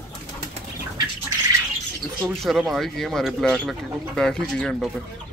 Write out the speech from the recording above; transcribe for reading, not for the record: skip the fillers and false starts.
इसको भी शर्म आ ही गई है हमारे ब्लैक लक्की को, बैठ ही गई है अंडों पे।